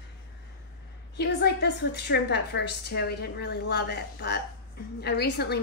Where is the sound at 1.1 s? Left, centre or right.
Left.